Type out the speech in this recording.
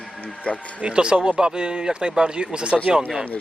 Tak. I to są obawy jak najbardziej uzasadnione.